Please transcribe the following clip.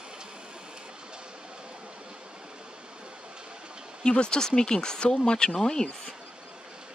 He was just making so much noise.